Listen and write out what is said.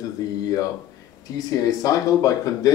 The TCA cycle by